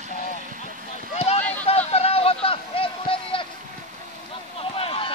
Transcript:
Ja Janin kautta rauhoita, Eetu leviäksi.